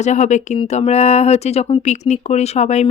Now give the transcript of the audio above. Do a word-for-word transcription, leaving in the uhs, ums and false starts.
মজা হবে। কিন্তু আমরা হচ্ছে যখন পিকনিক করি সবাই।